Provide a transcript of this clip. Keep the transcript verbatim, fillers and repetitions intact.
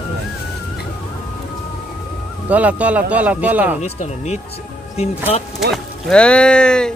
তলা তলা তলা তলা। নিচ টানো, নিচ তিন খাত। এই।